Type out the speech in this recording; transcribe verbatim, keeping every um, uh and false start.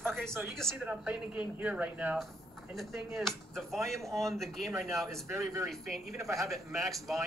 Okay, so you can see that I'm playing the game here right now. And the thing is, the volume on the game right now is very, very faint. Even if I have it max volume.